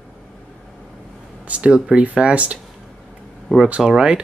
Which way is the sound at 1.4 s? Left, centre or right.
Right.